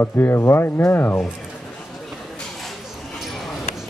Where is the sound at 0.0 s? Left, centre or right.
Left.